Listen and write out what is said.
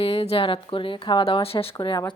জিয়ারত করে খাওয়া দাওয়া শেষ করে আবার।